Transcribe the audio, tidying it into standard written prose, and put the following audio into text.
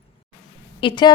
इथे.